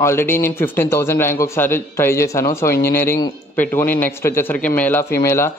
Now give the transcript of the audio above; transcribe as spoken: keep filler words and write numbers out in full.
Already నేను fifteen thousand rank ఒకసారి try చేశాను. సో ఇంజనీరింగ్ పెట్టుకుని నెక్స్ట్ వచ్చేసరికి మేలా ఫీమేలా.